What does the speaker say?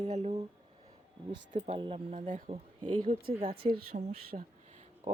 গেল বুঝতে পারলাম না। দেখো এই হচ্ছে গাছের সমস্যা।